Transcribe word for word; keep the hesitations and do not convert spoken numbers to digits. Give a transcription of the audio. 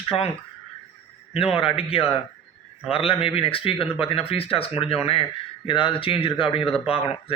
Strong. இன்னும் அவர் அடிக்க வரல. Maybe next week வந்து பார்த்தீங்கன்னா ஃப்ரீ டாஸ்க் முடிஞ்சவொடனே ஏதாவது சேஞ்ச் இருக்கா அப்படிங்கிறத பார்க்கணும்.